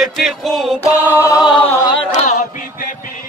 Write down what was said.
چی خوبان. عابد.